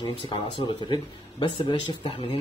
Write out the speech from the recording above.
يمسك على قصبة الرجل، بس بلاش تفتح من هنا.